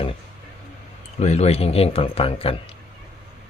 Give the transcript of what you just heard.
รวยๆ เฮงๆ ปังๆ กัน